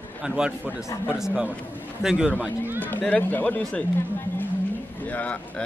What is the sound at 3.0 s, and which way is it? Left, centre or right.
Speech, centre.